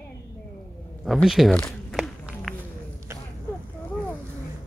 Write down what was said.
Avvicinati.